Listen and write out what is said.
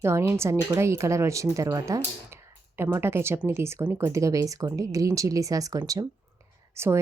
ఈ ఆనియన్స్ అన్నీ కూడా ఈ కలర్ వచ్చిన తర్వాత టమాటా కెచప్ని తీసుకొని కొద్దిగా వేసుకోండి. Green chilli sauce కొంచెం, సోయా.